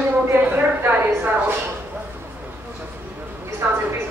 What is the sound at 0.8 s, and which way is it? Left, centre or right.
Speech, right.